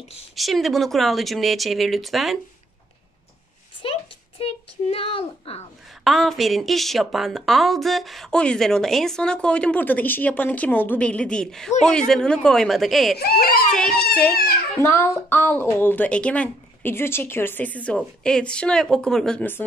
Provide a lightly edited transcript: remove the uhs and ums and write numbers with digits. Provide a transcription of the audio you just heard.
Şimdi bunu kurallı cümleye çevir lütfen. Tek tek nal al. Aferin, iş yapan aldı. O yüzden onu en sona koydum. Burada da işi yapanın kim olduğu belli değil. O yüzden onu koymadık. Evet. Tek tek nal al oldu. Egemen, video çekiyoruz, sessiz ol. Evet, şunu okur musun?